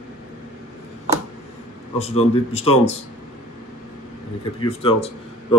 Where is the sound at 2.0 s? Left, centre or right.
Centre.